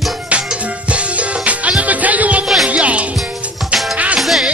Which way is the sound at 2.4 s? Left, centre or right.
Centre.